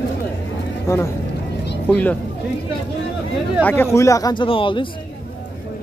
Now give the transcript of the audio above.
Mana qo'ylar. Aka, qo'ylar qanchadan oldingiz?